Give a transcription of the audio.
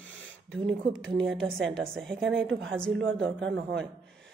খুব ধুনীয়া এটা চেণ্ট আছে। সেইকাৰণে এইটো ভাজি লোৱাৰ দৰকাৰ নহয়।